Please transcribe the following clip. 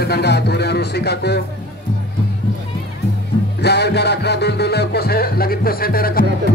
ᱰᱟᱸᱜᱟ ᱟᱛᱳ ᱨᱮ ᱨᱩᱥᱤᱠᱟ ᱠᱚ ᱡᱟᱦᱮᱨ ᱜᱟᱲ ᱟᱠᱷᱲᱟ ᱫᱩᱞ ᱫᱩᱞᱟᱹᱣ ᱠᱚ ᱞᱟᱹᱜᱤᱫ ᱠᱚ ᱥᱮᱴᱮᱨ ᱟᱠᱟᱱᱟ᱾